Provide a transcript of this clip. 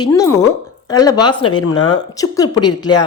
இன்னமும் நல்ல வாசனை வேணும்னா சுக்கு பொடி இருக்கு இல்லையா,